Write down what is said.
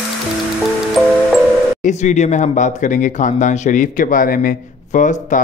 इस वीडियो में हम बात करेंगे ख़ानदान शरीफ के बारे में। फर्स्ट।